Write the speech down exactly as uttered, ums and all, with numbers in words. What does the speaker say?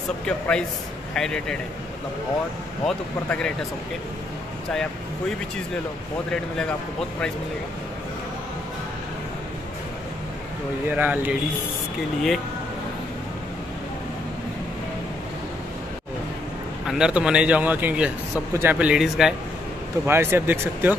सबके price high rated है, मतलब बहुत बहुत ऊपर तक रेट है सबके। चाहे आप कोई भी चीज़ ले लो, बहुत रेट मिलेगा आपको, बहुत प्राइस मिलेगा। तो ये रहा लेडीज़ के लिए। तो अंदर तो मैं नहीं जाऊंगा क्योंकि सब कुछ यहाँ पे लेडीज़ का है। तो बाहर से आप देख सकते हो।